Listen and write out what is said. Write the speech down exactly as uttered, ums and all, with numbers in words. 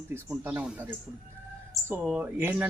తీసుకుంటూనే ఉంటారు ఎప్పుడు. సో ఏంటంటే.